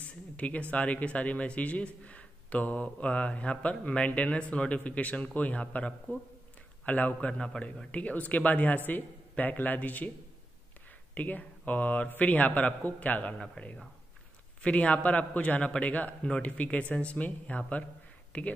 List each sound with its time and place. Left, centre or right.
0.0 s a man's voice: left
11.1 s a man's voice: left